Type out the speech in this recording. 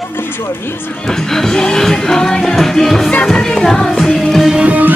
Welcome to our musical. Change your point of view, summer belongs to you.